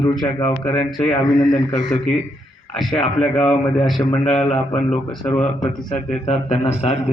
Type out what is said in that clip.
गावकऱ्यांचंही अभिनंदन करतो की अशा आपल्या गावामध्ये अशा मंडळाला आपण लोक सर्व प्रतिसाद देतात, त्यांना साथ देतात.